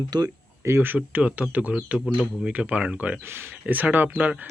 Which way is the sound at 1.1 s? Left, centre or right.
Right.